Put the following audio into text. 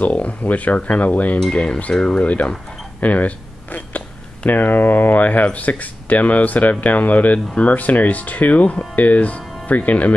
Which are kind of lame games. They're really dumb. Anyways, now I have 6 demos that I've downloaded. Mercenaries 2 is freaking amazing.